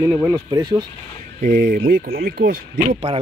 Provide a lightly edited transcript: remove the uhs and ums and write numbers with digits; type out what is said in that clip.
Tiene buenos precios, muy económicos. Digo, para